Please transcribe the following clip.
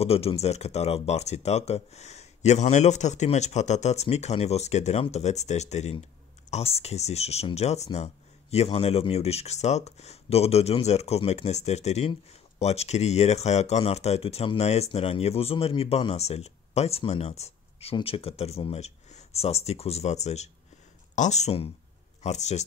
Դողդոջուն ձեռքը տարավ բարձի տակը և հանելով թղթի մեջ փաթաթած մի քանի ոսկե դրամ տվեց տերտերին։ «Աս քեզի», շշնջաց նա և հանելով մի ուրիշ քսակ, դողդոջուն ձեռքով մեկնեց տերտերին ու աչքերի երեխայական արտահայտությամբ նայեց նրան և ուզում էր մի բան ասել, բայց մնաց, շունչը կտրվում էր, սաստիկ հուզված էր։ «Աս ո՞ւմ», հարցրեց։